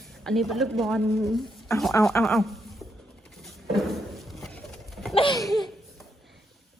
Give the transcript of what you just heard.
อันนี้เป็นลูกบอล เอาเอาเอาเอา